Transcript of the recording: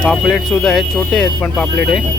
पापलेटसुद्धा आहेत, छोटे आहेत पण पापलेट आहे.